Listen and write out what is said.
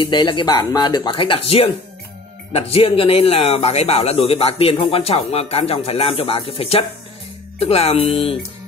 Đây là cái bản mà được bác khách đặt riêng cho nên là bác ấy bảo là đối với bác tiền không quan trọng mà quan trọng phải làm cho bác phải chất. Tức là.